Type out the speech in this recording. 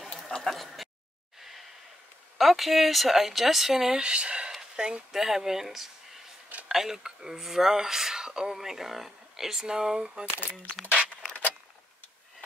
Okay, so I just finished. Thank the heavens. I look rough. Oh my god. It's now, what time is it?